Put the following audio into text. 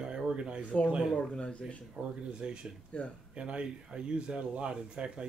I organize a Formal plan. organization. Organization. Yeah. And I use that a lot. In fact, I